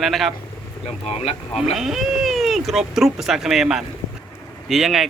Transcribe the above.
แล้วนะครับ เริ่มหอมละ หอมละ ក្រអូបទ្រូប ภาษาเขมรมัน เดี๋ยวยังไง